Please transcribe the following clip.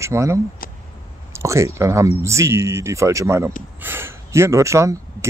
Meinung? Okay, dann haben Sie die falsche Meinung. Hier in Deutschland